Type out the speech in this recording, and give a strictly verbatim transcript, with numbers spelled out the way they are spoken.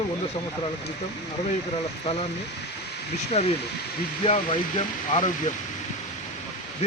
వంద సంవత్సరాల క్రితం అరవై ఎకరాల స్థలాన్ని మిషనరీలు విద్య, వైద్యం, ఆరోగ్యం.